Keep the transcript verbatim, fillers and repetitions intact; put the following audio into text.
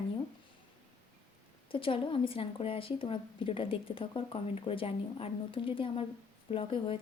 তো চলো আমি স্নান করে আসি, তোমরা ভিডিওটা দেখতে থাকো আর কমেন্ট করে জানিও। আর নতুন যদি আমার ব্লগে হয়ে।